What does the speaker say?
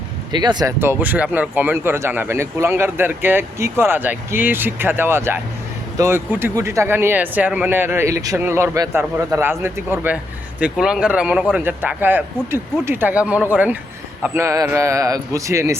ঠিক আছে? তো অবশ্যই আপনারা কমেন্ট করে জানাবেন এই কুলাঙ্গারদেরকে কি করা যায়, কি শিক্ষা দেওয়া যায়। তো ওই কোটি কোটি টাকা নিয়ে চেয়ারম্যানের ইলেকশন লড়বে, তারপরে তার রাজনীতি করবে। তো এই কুলাঙ্গাররা মনে করেন যে টাকা, কোটি কোটি টাকা মনে করেন আপনার গুছিয়ে নিচ্ছে।